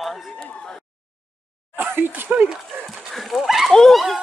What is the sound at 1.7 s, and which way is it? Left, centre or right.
Speech, right.